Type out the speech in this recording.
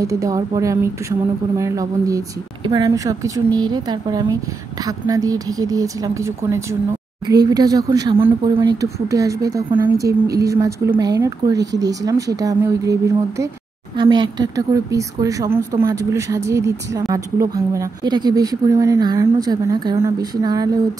এতে দেওয়ার পরে আমি একটু সামান্য পরিমাণে লবণ দিয়েছি। এবার আমি সব কিছু নেড়ে তারপরে আমি ঢাকনা দিয়ে ঢেকে দিয়েছিলাম কিছুক্ষণের জন্য। গ্রেভিটা যখন সামান্য পরিমাণে একটু ফুটে আসবে তখন আমি যে ইলিশ মাছগুলো ম্যারিনেট করে রেখে দিয়েছিলাম সেটা আমি ওই গ্রেভির মধ্যে আমি একটা একটা করে পিস করে সমস্ত মাছগুলো সাজিয়ে দিচ্ছিলাম। মাছগুলো ভাঙবে না। এটাকে বেশি পরিমাণে নাড়ানো যাবে না, কেননা বেশি নাড়ালে হচ্ছে।